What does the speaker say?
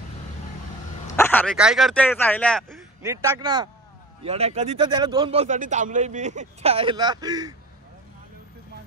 अरे काय करते सायल्या, नीट टाक ना येड्या. कधी तर त्याला 2 बॉल साठी थांबलोय मी सायला.